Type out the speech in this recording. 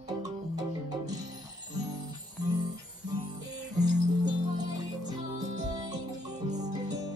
It's quiet time. It's.